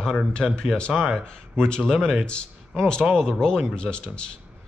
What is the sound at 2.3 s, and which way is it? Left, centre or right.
Speech, centre.